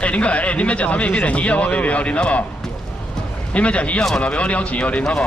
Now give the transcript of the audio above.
欸，恁过来，欸，恁欲食啥物？紧来鱼仔我卖卖予恁好无？恁欲食鱼仔无？若袂我了钱予恁好无？